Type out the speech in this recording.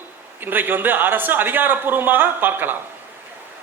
இன்றைக்கு வந்து அரசு அதிகாரப்பூர்வமாக பார்க்கலாம்.